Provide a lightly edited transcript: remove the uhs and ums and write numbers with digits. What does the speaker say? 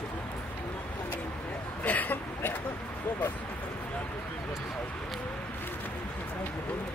Sowas.